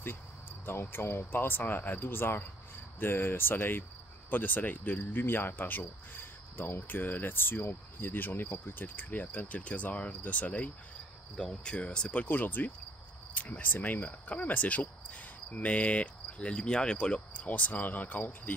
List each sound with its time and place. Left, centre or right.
0.7 s speech: left
11.3 s cricket: centre; by 12.7 s left
13.3 s speech: left
13.8 s cricket: left